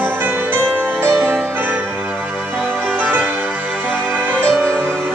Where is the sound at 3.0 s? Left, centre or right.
Right.